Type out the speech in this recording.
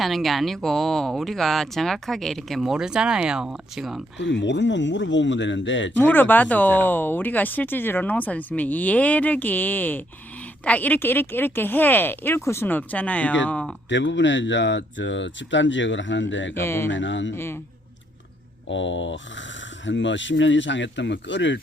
하는 게 아니고 우리가 정확하게 이렇게 모르잖아요, 지금. 그럼 모르면 물어보면 되는데 자기가 물어봐도 우리가 실질적으로 농사 짓으면 이해력이 딱 이렇게 이렇게 이렇게 해 이렇게 수는 없잖아요. 이게 대부분의 이제 저 집단 지역을 하는데 가보면은 한 뭐 10년 이상 했다면 끄를.